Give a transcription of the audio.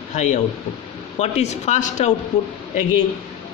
High output. What is fast output? Again,